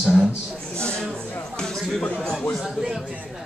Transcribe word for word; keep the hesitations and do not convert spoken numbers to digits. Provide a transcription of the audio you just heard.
Sounds.